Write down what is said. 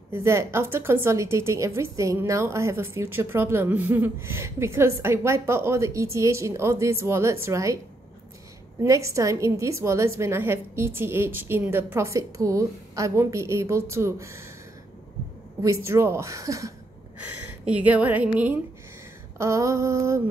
That after consolidating everything, now I have a future problem because I wipe out all the ETH in all these wallets, right? Next time in these wallets, when I have ETH in the profit pool, I won't be able to withdraw. You get what I mean? Oh.